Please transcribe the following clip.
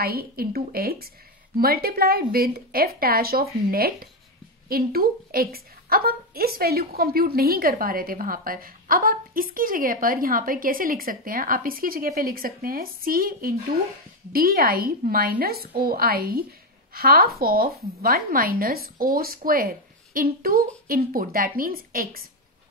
Into X multiplied with F dash of net into X. अब हम इस value को कंप्यूट नहीं कर पा रहे थे वहां पर। अब आप इसकी जगह पर यहां पर कैसे लिख सकते हैं, आप इसकी जगह पे लिख सकते हैं C into DI minus OI half of 1 minus O square into input, that means X.